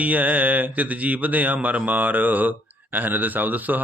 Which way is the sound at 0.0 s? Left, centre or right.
Right.